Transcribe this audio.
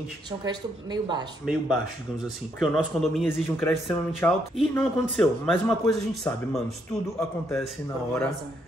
Tinha um crédito meio baixo. Meio baixo, digamos assim. Porque o nosso condomínio exige um crédito extremamente alto e não aconteceu. Mas uma coisa a gente sabe, manos, tudo acontece na hora razão.